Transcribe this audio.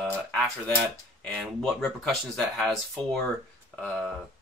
after that, and what repercussions that has for